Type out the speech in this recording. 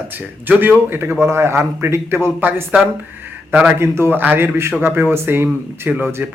যদিও এটাকে বলা হয় আনপ্রেডিক্টেবল পাকিস্তান, তারা কিন্তু আগের বিশ্বকাপেও সেম ছিল যে।